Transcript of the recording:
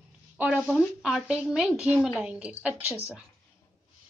और अब हम आटे में घी मिलाएंगे अच्छे से।